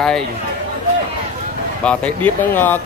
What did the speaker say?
ែងបាទតែឌៀបហ្នឹង។